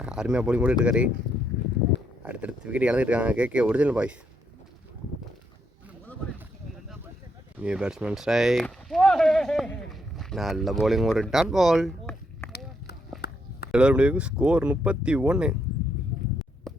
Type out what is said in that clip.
அருமையாக போலிங் போட்டுட்டு இருக்காரு. அடுத்தடுத்து விக்கெட் இழந்துட்டு இருக்காங்க KK original boys. New batsman strike. நல்ல போலிங், ஒரு டாட் பால். எல்லாரும் முடிவுக்கு ஸ்கோர் 31.